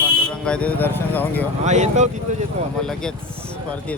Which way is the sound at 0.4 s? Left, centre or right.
Centre.